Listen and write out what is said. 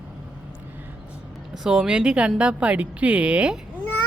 സോമിയാന്റി കണ്ടാ പഠിക്കുവേ.